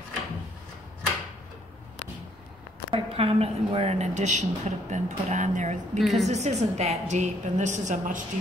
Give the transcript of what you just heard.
Quite prominently where an addition could have been put on there, because this isn't that deep, and this is a much deeper.